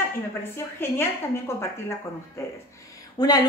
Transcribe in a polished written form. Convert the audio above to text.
Y me pareció genial también compartirla con ustedes. Una